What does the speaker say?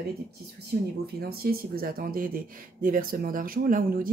Avez des petits soucis au niveau financier, si vous attendez des versements d'argent, là on nous dit